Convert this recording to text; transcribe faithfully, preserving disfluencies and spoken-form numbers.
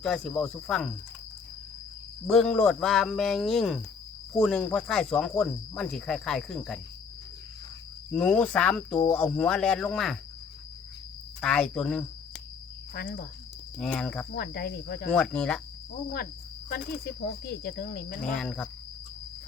จ้อยสิเว้าสุฟัง เบิ่งโลดว่าแม่ยิ่ง ผู้หนึ่งพ่อชายสองคน มันสิคล้ายๆคลึงกัน หนูสามตัวเอาหัวแลนลงมา ตายตัวหนึ่ง ฝันบ่ แมนครับ งวดใดนี่พ่อจ้อย งวดนี้ละ โอ้งวดวันที่สิบหกที่จะถึงนี่แม่นบ่ แมนครับ